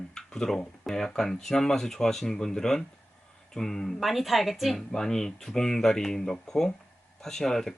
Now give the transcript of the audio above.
부드러워. 약간 진한 맛을 좋아하시는 분들은 좀 많이 타야겠지? 많이 두 봉다리 넣고 타셔야 될.